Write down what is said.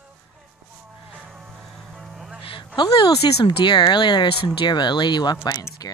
Hopefully we'll see some deer. Earlier there was some deer, but a lady walked by and scared.